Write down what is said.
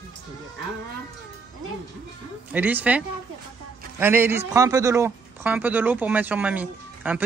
Élise, fais. Allez, Élise, prends un peu de l'eau. Prends un peu de l'eau pour mettre sur mamie. Un.